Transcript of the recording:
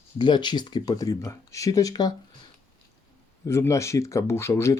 Для чистки потрібна щіточка, зубна щітка, бувша.